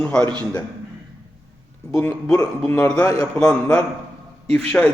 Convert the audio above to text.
Haricinde. Bunlarda yapılanlar ifşa.